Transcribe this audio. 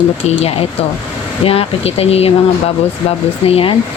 Lokia. Ito. Yung nakikita nyo yung mga bubbles-bubbles na yan.